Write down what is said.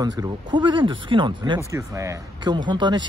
なんですけど、神戸電鉄好きなんですね。結構好きですね。今日も本当はね、